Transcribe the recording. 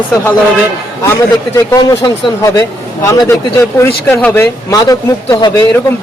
ভালো হবে, আমরা দেখতে চাই কর্মসংস্থান হবে, আমরা দেখতে চাই পরিষ্কার হবে, মাদক মুক্ত হবে, এরকম।